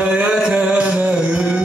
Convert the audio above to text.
叶う。